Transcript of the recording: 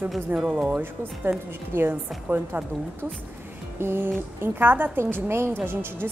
Distúrbios neurológicos, tanto de criança quanto adultos. E em cada atendimento a gente